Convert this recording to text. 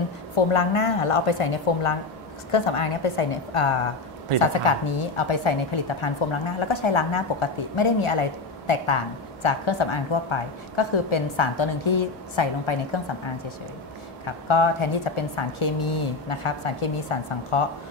โฟมล้างหน้าเราเอาไปใส่ในโฟมล้างเครื่องสำอางเนี้ยไปใส่ใน ผลิตภัณฑ์ สารสกัดนี้เอาไปใส่ในผลิตภัณฑ์โฟมล้างหน้าแล้วก็ใช้ล้างหน้าปกติ ไม่ได้มีอะไรแตกต่างจากเครื่องสำอางทั่วไป ก็คือเป็นสารตัวหนึ่งที่ใส่ลงไปในเครื่องสำอางเฉยๆครับก็แทนที่จะเป็นสารเคมีนะครับสารเคมีสารสังเคราะห์